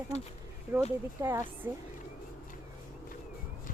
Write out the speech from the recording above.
এখন রোদ এদিকটায় আসছে।